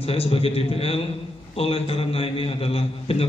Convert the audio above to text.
Saya sebagai DPL, oleh karena ini adalah